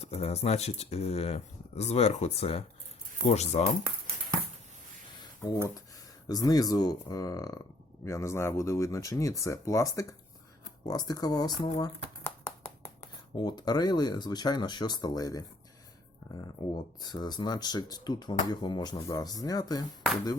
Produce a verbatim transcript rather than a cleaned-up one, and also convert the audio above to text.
Е, Значить, е, зверху це кожзам. От. Знизу, е, я не знаю, буде видно чи ні, це пластик, пластикова основа. От, рейли, звичайно, що сталеві. Е, От, значить, тут вон його можна, да, зняти, подивитися.